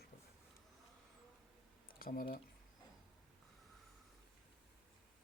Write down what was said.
Şöyle. Kamera.